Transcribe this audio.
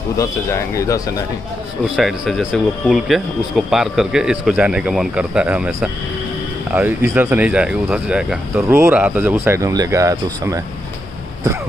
उधर से जाएंगे, इधर से नहीं, उस साइड से, जैसे वो पुल के उसको पार करके इसको जाने का मन करता है हमेशा, और इधर से नहीं जाएगा, उधर से जाएगा। तो रो रहा था जब उस साइड में हम लेकर आया था उस समय। तो।